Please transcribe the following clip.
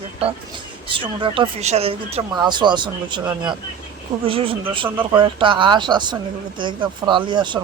একটা ছোট একটা ফিশারির ভিতরে মাছও আছেন, বুঝছেন না? খুব বেশি সুন্দর সুন্দর কয়েকটা আঁশ আছে, এর ভিতরে একটা ফরালি আঁশের।